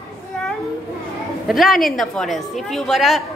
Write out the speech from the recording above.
Run in the forest. If you were a